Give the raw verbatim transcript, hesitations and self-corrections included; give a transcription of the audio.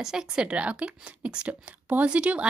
Etcetera. Okay, next, positive.